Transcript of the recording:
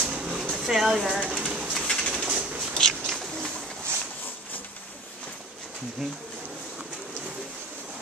Failure.